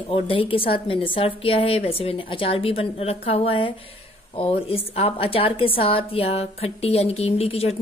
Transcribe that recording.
और दही के साथ मैंने सर्व किया है। वैसे मैंने अचार भी बन रखा हुआ है और इस आप अचार के साथ या खट्टी यानी कि इमली की चटनी।